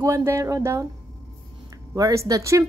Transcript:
One there or down. Where is the chimp?